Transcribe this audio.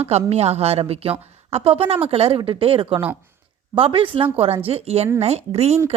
கம்மியாக ஆரம்பிக்கும். அப்பப்போ நம்ம கிளறி விட்டுட்டே இருக்கணும். பபிள்ஸ்லாம் குறைஞ்சி எண்ணெய் க்ரீன்.